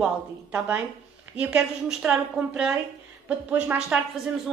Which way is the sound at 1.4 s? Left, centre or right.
Centre.